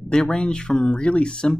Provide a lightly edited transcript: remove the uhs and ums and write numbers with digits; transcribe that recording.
They range from really simple